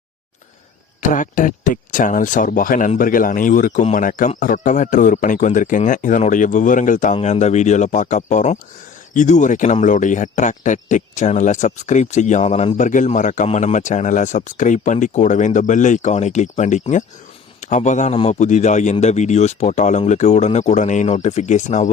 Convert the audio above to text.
Tractor tech channel சார்பாக நண்பர்கள் அனைவருக்கும் வணக்கம். ரொட்டவேட்டர் விற்பனைக்கு வந்திருக்குங்க. இதனுடைய விவரங்கள் தாங்க அந்த வீடியோவில் பார்க்க போகிறோம். இதுவரைக்கும் நம்மளுடைய டிராக்டர் டெக் சேனலை சப்ஸ்கிரைப் செய்யாத நண்பர்கள் மறக்காமல் நம்ம சேனலை சப்ஸ்கிரைப் பண்ணி கூடவே இந்த பெல் ஐக்கானை கிளிக் பண்ணிக்கங்க. அப்போ தான் நம்ம புதிதாக எந்த வீடியோஸ் போட்டாலும் உங்களுக்கு உடனுக்குடனே நோட்டிஃபிகேஷனாக.